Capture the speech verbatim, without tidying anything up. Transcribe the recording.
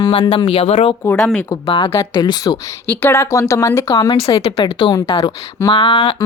సంబంధం ఎవరో కూడా మీకు బాగా తెలుసు. ఇక్కడ కొంతమంది కామెంట్స్ అయితే పెడుతూ ఉంటారు, మా.